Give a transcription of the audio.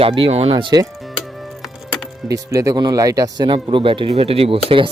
চাবি অন আছে, ডিসপ্লেতে কোনো লাইট আসছে না, পুরো ব্যাটারি ফ্যাটারি বসে গেছে।